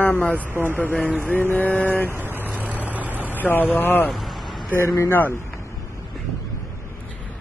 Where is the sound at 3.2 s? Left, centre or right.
Left.